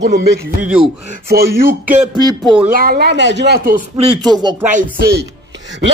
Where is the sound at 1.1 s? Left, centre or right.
Right.